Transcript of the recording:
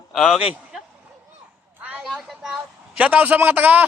Okay. Shout out sa mga taga.